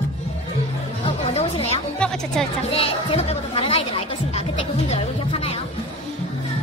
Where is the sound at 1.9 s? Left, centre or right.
Centre.